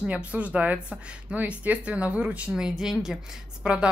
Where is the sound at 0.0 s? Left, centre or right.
Centre.